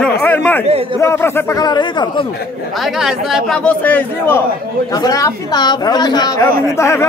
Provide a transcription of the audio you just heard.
Aí, mãe, dá um abraço aí pra galera aí, cara. Todo mundo. Aí, guys, é pra vocês, viu, ó. Agora é a final, viu? É o menino da revelação.